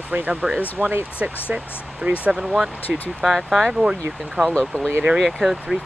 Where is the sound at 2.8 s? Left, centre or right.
Left.